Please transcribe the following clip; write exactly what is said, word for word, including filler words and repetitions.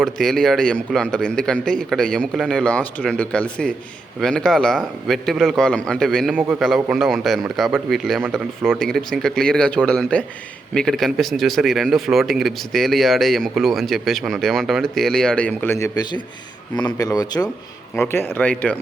కూడా తేలియాడే ఎముకలు అంటారు. ఎందుకంటే ఇక్కడ ఎముకలు అనేవి లాస్ట్ రెండు కలిసి వెనకాల వెర్టిబ్రల్ కాలం అంటే వెన్నుముక కలవకుండా ఉంటాయి అన్నమాట. కాబట్టి వీటిలో ఏమంటారంటే ఫ్లోటింగ్ రిబ్స్. ఇంకా క్లియర్గా చూడాలంటే మీకు ఇక్కడ కనిపిస్తుంది చూసారు, ఈ రెండు ఫ్లోటింగ్ రిబ్స్, తేలియాడే ఎముకలు అని చెప్పేసి మనం ఏమంటామంటే తేలియాడే ఎముకలు అని చెప్పేసి మనం పిలవచ్చు. Okay, right.